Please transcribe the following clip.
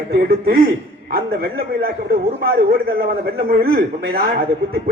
எடுத்து அந்த வெள்ள முயலாக உருமாறி ஓடுதல்ல அந்த வெள்ள முயல். உண்மைதான். அதை குத்தி.